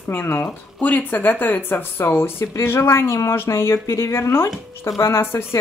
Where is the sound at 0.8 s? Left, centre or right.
Left.